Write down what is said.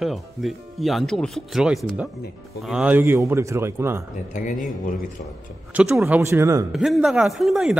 근데 이 안쪽으로 쑥 들어가 있습니다. 네. 아, 여기 오버랩 들어가 있구나. 네, 당연히 오버랩이 들어갔죠. 저쪽으로 가보시면은 휀다가 상당히